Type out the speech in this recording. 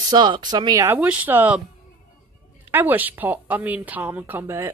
Sucks. I mean, I wish Tom would come back.